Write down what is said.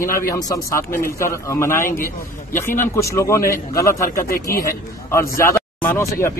महीना भी हम सब साथ में मिलकर मनाएंगे। यकीनन कुछ लोगों ने गलत हरकतें की है और ज्यादा मानों से।